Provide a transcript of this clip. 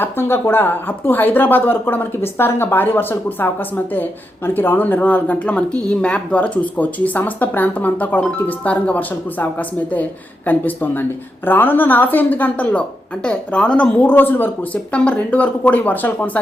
వ్యాప్తంగా కూడా up to Hyderabad వరకు కూడా మనకి విస్తారంగా భారీ వర్షాలు కురిసే అవకాశం అయితే మనకి రానున్న 24 గంటల్లో మనకి ఈ మ్యాప్ ద్వారా చూసుకోవచ్చు. ఈ సమస్త ప్రాంతం అంతా కూడా మనకి విస్తారంగా వర్షాలు కురిసే అవకాశం అయితే కనిపిస్తోందండి. రానున్న 48 గంటల్లో అంటే రానున్న 3 రోజుల వరకు సెప్టెంబర్ 2 వరకు కూడా ఈ వర్షాలు కొనసాగే